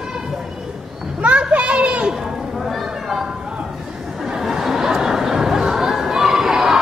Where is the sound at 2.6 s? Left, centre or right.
Centre.